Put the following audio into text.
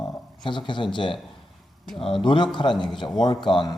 계속해서 이제 노력하라는 얘기죠. Work on.